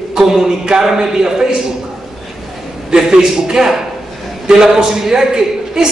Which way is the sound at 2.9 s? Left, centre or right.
Centre.